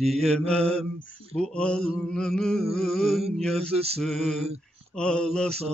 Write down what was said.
Diyemem bu alnının yazısı, ağlasam.